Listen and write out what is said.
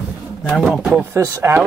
Now I'm going to pull this out.